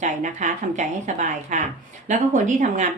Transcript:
ใจนะคะทำใจให้สบายค่ะ แล้วก็คนที่ทำงาน